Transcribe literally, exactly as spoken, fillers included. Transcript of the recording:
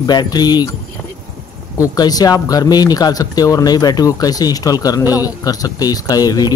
Battery को कैसे आप घर में ही निकाल सकते हो और नई बैटरी को कैसे इंस्टॉल करने कर सकते हैं, इसका ये वीडियो।